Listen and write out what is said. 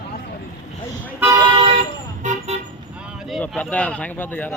పెద్ద సంఘ పెద్ద.